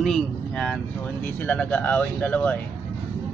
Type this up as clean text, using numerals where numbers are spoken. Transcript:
Yan. So hindi sila nag-aaway yung dalawa eh.